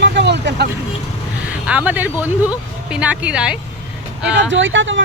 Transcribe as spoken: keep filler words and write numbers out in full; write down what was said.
আমাকে বলতে লাগলো। আমাদের বন্ধু পিনাকি রায়। এটা জয়িতা তোমার।